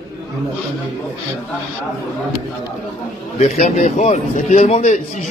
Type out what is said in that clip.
Lechem lechol, c'est ce qu'il a demandé. Si.